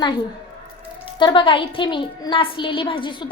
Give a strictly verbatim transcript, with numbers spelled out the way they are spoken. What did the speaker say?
नाही. तर बघा, इथे मी नासलेली भाजीसुद्धा.